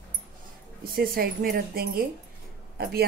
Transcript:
इसे साइड में रख देंगे। अब यहाँ।